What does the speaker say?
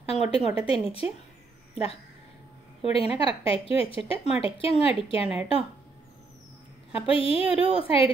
അങ്ങോട്ടും ഇങ്ങോട്ടും തെന്നിച്ച് ഇതാ ഇവിടെ ഇങ്ങനെ കറക്റ്റാക്കി വെച്ചിട്ട് മടക്കി അങ്ങ് അടിക്കുകയാണ് കേട്ടോ. അപ്പോൾ ഈ ഒരു സൈഡിൽ.